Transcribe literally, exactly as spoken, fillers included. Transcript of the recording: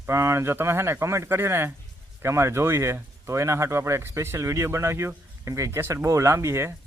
પણ જો તમે છે ને કમેન્ટ કર્યું ને કે અમારે જોવી છે, તો એના હાટુ આપણે એક સ્પેશિયલ વિડીયો બનાવ્યું, કેમ કે કેસેટ બહુ લાંબી છે.